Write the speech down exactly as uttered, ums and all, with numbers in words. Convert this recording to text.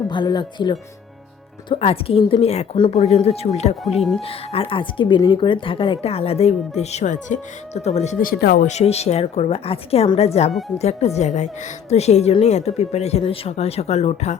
ভালো লাগছিল। তো আজকে কিন্তু আমি এখনও পর্যন্ত চুলটা খুলিনি, আর আজকে বেনুনি করে থাকার একটা আলাদাই উদ্দেশ্য আছে, তো তোমাদের সাথে সেটা অবশ্যই শেয়ার করবো। আজকে আমরা যাব কিন্তু একটা জায়গায়, তো সেই জন্যই এত প্রিপারেশানের, সকাল সকাল ওঠা।